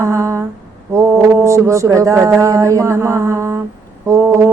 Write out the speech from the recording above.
ॐ शुभप्रदाय नमः. ॐ.